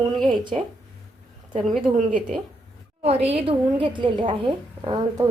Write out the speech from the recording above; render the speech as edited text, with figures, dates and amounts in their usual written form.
धुवून घ्यायचे, तर मी धुवून घेते. मोहरी धुवून घेतलेले आहे.